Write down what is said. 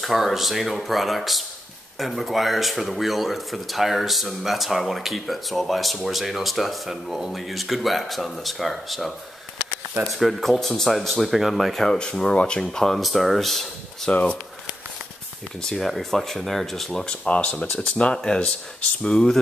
Car is Zaino products and Meguiar's for the wheel or for the tires, and that's how I want to keep it. So I'll buy some more Zaino stuff and we'll only use Good Wax on this car. So that's good. Colt's inside sleeping on my couch and we're watching Pawn Stars. So you can see that reflection there just looks awesome. It's not as smooth.